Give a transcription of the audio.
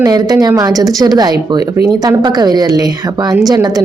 നേരത്തെ ഞാൻ വാങ്ങിച്ചത് ചെറുതായിപ്പോയി. അപ്പോൾ ഇനി തണുപ്പൊക്കെ വരികയല്ലേ, അപ്പോൾ 5 എണ്ണത്തിന്.